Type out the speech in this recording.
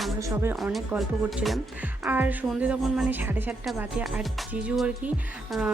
আমরা সবাই অনেক গল্প করছিলাম। আর সন্ধে তখন মানে 7:30 বাজে, আর জিজু আর কি।